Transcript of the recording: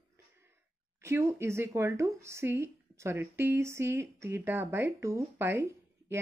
Q is equal to TC theta by 2 pi.